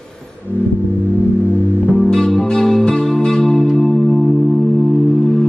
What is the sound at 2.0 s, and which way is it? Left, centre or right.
Music, centre.